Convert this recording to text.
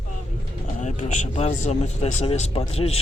No i proszę bardzo, my tutaj sobie z Patryczkiem.